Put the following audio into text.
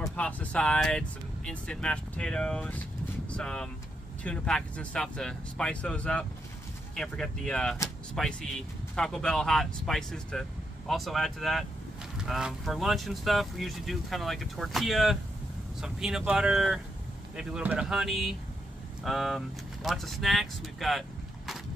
More pasta side, some instant mashed potatoes, some tuna packets and stuff to spice those up. Can't forget the spicy Taco Bell hot spices to also add to that. For lunch and stuff, we usually do kind of like a tortilla, some peanut butter, maybe a little bit of honey, lots of snacks. We've got